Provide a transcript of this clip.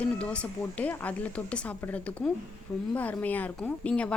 தோசை போட்டு அதில் தொட்டு சாப்பிட்றதுக்கும் ரொம்ப அருமையாக இருக்கும். நீங்கள்.